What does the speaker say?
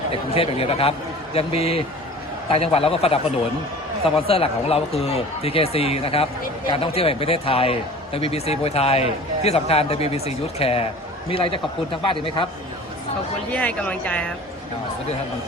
เด็กกรุงเทพอย่างเดียวนะครับ ยังมี ต่างจังหวัดเราก็สนับสนุนสปอนเซอร์หลักของเราก็คือ TKC นะครับ การท่องเที่ยวแห่งประเทศไทย WBC มวยไทย ที่สำคัญ WBC Youth Care มีอะไรจะขอบคุณทางบ้านอีกไหมครับ ขอบคุณที่ให้กำลังใจครับ สวัสดีครับ.